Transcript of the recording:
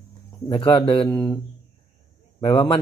แล้วก็เดิน แบบว่ามั่น